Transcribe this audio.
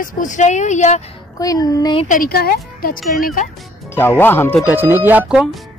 पूछ रही हो या कोई नई तरीका है टच करने का? क्या हुआ, हम तो टच नहीं किया आपको।